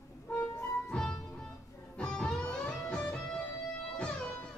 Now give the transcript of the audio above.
(no speech)